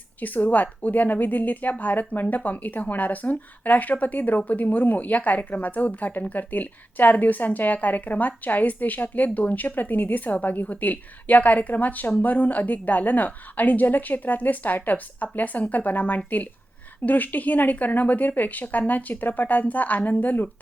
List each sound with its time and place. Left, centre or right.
0.2 s speech: left